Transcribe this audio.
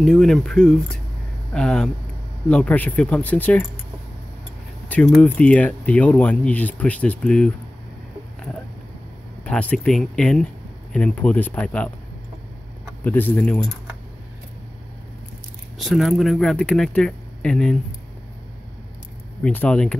New and improved low pressure fuel pump sensor. To remove the old one, you just push this blue plastic thing in and then pull this pipe out. But this is the new one. So now I'm going to grab the connector and then reinstall it.